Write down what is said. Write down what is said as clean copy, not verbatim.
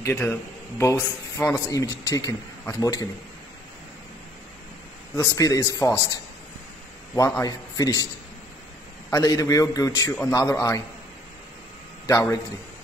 Get both fundus image taken automatically. The speed is fast. One eye finished, and it will go to another eye directly.